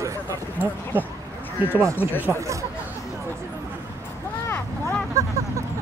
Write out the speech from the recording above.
好，走，你走吧，这么去吧。